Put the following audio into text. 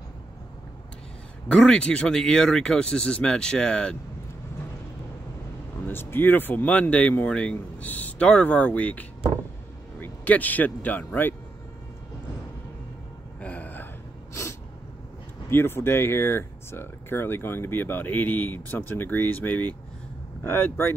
Greetings from the Erie Coast. This is Matt Schad. On this beautiful Monday morning, start of our week, we get shit done, right? Beautiful day here. It's currently going to be about 80 something degrees maybe. Right